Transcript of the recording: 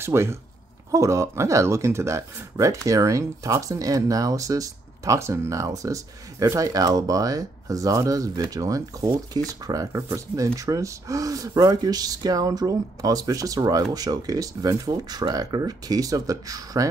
Wait, hold up. I gotta look into that. Red Herring, Toxin Analysis, Airtight Alibi, Hazada's Vigilant, Cold Case Cracker, Person of Interest, Rakish Scoundrel, Auspicious Arrival Showcase, Vengeful Tracker, Case of the